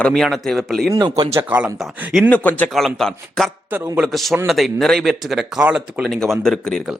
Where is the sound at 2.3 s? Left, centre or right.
Left.